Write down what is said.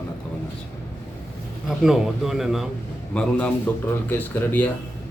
થવાના છે. આપનો હોદ્દો અને નામ? મારું નામ ડૉક્ટર અલ્કેશ કરડિયા.